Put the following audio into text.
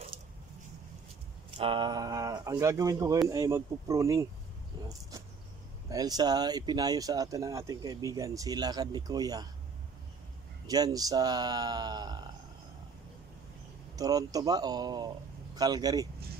Ang gagawin ko ngayon ay magpo-pruning. Dahil sa ipinayo sa atin ng ating kaibigan si Lakad ni Kuya dyan sa Toronto ba o Calgary.